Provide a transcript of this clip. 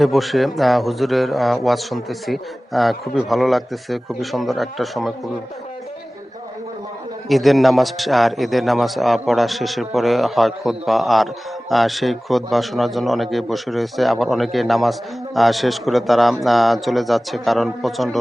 বসে হুজুরের ওয়াজ শুনতেছি। খুবই ভালো লাগতেছে, খুবই সুন্দর একটা সময়, খুবই। ঈদের নামাজ আর ঈদের নামাজ পড়া শেষের পরে হয় খুতবা, আর সেই খুতবা শোনার জন্য অনেকে বসে রয়েছে, আবার অনেকে নামাজ শেষ করে তারা চলে যাচ্ছে, কারণ প্রচন্ড।